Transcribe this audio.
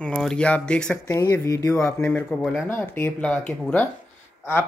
और ये आप देख सकते हैं, ये वीडियो आपने मेरे को बोला ना टेप लगा के पूरा, आप।